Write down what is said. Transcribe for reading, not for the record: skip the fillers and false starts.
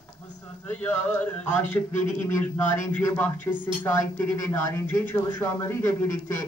Aşık Veli İmir, Narenciye Bahçesi sahipleri ve narenciye çalışanları ile birlikte.